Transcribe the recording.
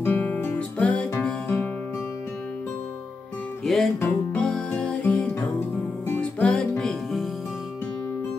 But me. Yeah, nobody knows but me.